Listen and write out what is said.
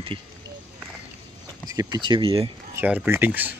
इसके पीछे भी है 4 बिल्डिंग्स।